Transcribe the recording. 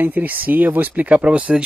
Entre si, eu vou explicar para vocês a